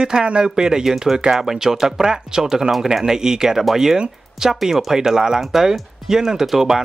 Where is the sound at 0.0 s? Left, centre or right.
Right.